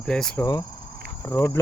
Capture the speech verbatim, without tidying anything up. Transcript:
ప్లేస్లో రోడ్లో.